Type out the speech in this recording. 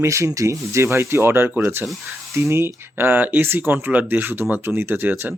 মেশিনটি যে ভাইটি অর্ডার করেছেন তিনি এসি কন্ট্রোলার দিয়ে শুধুমাত্র নিতে চেয়েছেন।